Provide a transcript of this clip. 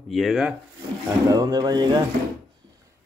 Llega, ¿hasta dónde va a llegar?